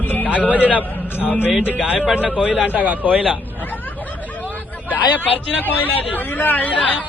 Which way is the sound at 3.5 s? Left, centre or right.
Left.